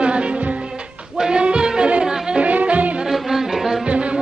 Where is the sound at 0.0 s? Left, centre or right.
Right.